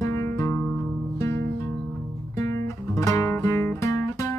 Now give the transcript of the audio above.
(no speech)